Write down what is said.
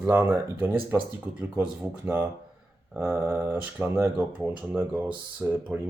Odlane i to nie z plastiku, tylko z włókna szklanego połączonego z polimerem.